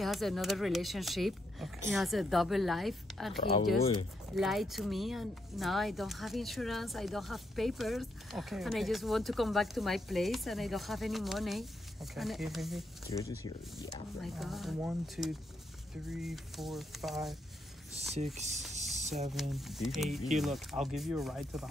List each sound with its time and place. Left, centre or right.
0.0 s speech: centre
4.4 s speech: centre
13.1 s speech: centre
14.2 s speech: centre
18.1 s speech: right
18.9 s a sound: right
19.5 s speech: centre